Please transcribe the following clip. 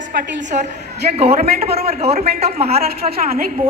Patil sir, जे गव्हर्नमेंटबरोबर, government of महाराष्ट्राच्या अनेक बोर्ड.